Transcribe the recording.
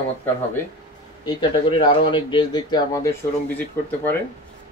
চমৎকার হবে। এই ক্যাটাগরির আরও অনেক ড্রেস দেখতে আমাদের শোরুম ভিজিট করতে পারেন।